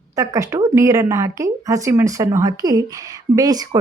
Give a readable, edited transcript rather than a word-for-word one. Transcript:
ತಕ್ಕಷ್ಟು ನೀರನ್ನು ಹಾಕಿ, ಹಸಿಮೆಣಸನ್ನು ಹಾಕಿ ಬೇಯಿಸಿಕೊಳ್ಳಿ.